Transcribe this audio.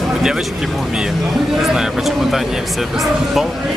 У девочки мумии. Не знаю, почему-то они все без ртов.